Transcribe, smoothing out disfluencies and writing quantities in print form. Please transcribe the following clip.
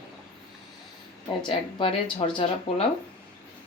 একবারে ঝরঝরা পোলাও।